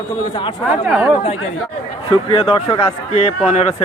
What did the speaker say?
কমে গেছে 800 টাকা পাইকারি। সুপ্রিয় দর্শক, আজকে 15।